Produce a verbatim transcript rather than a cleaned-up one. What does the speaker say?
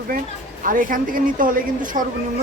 আর এখান থেকে নিতে হলে কিন্তু সর্বনিম্ন।